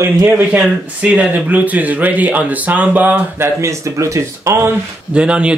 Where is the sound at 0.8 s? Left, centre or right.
Centre.